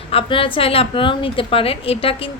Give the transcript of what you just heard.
আপনারা চাইলে আপনারাও নিতে পারেন। এটা কিন্তু।